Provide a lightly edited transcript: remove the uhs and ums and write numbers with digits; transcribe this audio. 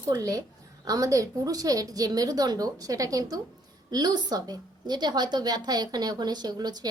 করলে আমাদের পুরুষের যে মেরুদণ্ড সেটা কিন্তু লুজ হবে, যেটা হয়তো ব্যথা এখানে ওখানে সেগুলো।